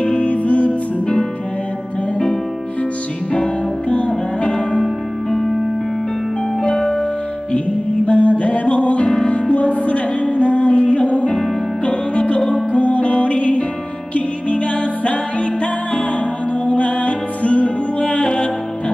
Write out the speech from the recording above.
傷つけてしまうから。今でも忘れないよ、この心に君が咲いたあの夏は。